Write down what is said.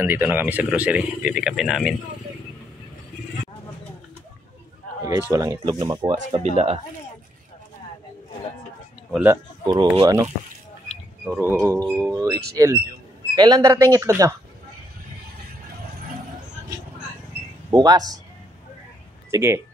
Nandito na kami sa grocery. Pipick upin namin. Okay guys, walang itlog na makuha sa kabila ah. Wala, puro ano, puro XL. Kailan darating itlog niyo? Bukas. Sige.